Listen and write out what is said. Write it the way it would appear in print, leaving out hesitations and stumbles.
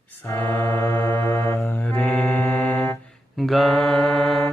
सा रे गा।